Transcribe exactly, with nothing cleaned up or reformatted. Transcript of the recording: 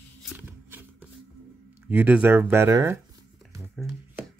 You deserve better.